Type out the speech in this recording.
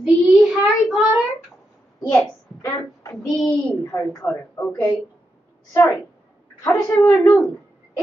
The Harry Potter? Yes, I'm the Harry Potter, okay? Sorry, how does everyone know me?